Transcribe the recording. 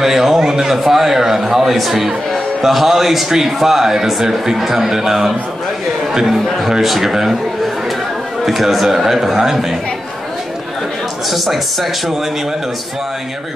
They own in the fire on Holly Street. The Holly Street Five, as they've become to known. Because right behind me, it's just like sexual innuendos flying everywhere.